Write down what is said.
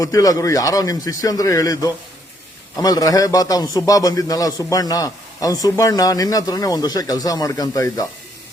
ಗೊತ್ತಿಲ್ಲ ಗುರು, ಯಾರೋ ನಿಮ್ ಶಿಷ್ಯಂದ್ರೆ ಹೇಳಿದ್ದು. ಆಮೇಲೆ ರಹೇ ಬಾತ್, ಅವ್ನ್ ಸುಬ್ಬ ಬಂದಿದ್ನಲ್ಲ ಸುಬ್ಬಣ್ಣ, ಅವ್ನ್ ಸುಬ್ಬಣ್ಣ ನಿನ್ನ ಹತ್ರನೇ ಒಂದ್ ವರ್ಷ ಕೆಲಸ ಮಾಡ್ಕೊಂತ ಇದ್ದ.